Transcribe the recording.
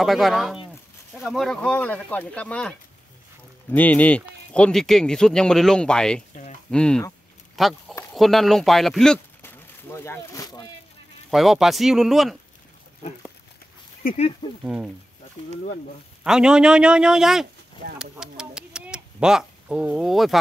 เอาไปก่อน แล้วก็เมือทางคลองแล้วซะก่อนจะกลับมา นี่ คนที่เก่งที่สุดยังบ่ได้ลงไป ใช่ไหม ถ้าคนนั้นลงไปแล้วพิลึก เมือย่างกินก่อน ข่อยว่าปลาซิวล้วนๆ ปลาซิวล้วนๆ บ่ เอา ย่อ ย่อ ย่อ ย่อ ยาย บ่ โอ้ย